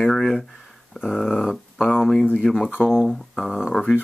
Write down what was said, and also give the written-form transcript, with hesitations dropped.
Area, by all means, give them a call, or if you just